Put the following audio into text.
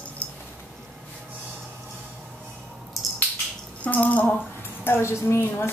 Oh, that was just mean, wasn't